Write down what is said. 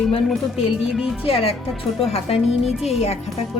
পরিমাণ মতো তেল দিয়ে দিয়েছি আর একটা ছোট হাতা নিয়ে নিয়েছি, এই এক হাতা করে।